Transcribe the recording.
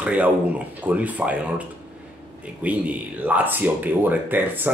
3-1 con il Feyenoord, e quindi Lazio, che ora è terza,